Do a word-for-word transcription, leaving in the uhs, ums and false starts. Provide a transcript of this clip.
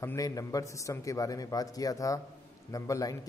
हमने number system के बारे में बात किया था, नंबर लाइन।